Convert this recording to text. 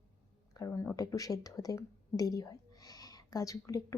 কারণ ওটা একটু সেদ্ধ হতে দেরি হয়। গাছগুলো একটু।